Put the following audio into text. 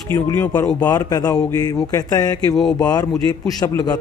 की उंगलियों पर उबार पैदा हो गए। वो कहता है कि वो उबार मुझे पुशअप लगा।